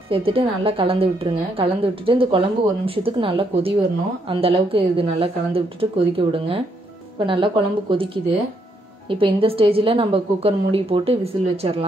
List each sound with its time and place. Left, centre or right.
0.1 s a woman's voice: right